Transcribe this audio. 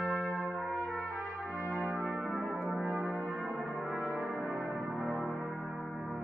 (no speech)